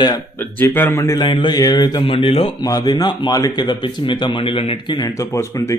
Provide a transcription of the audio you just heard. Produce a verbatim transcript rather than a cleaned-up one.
GPR mandi లైన్లో ఏవైతే మండీలో మాదినా మాలిక్కి తప్పించి మిగతా మండీలన్నిటికీ నేటితో పోసుకుంటే.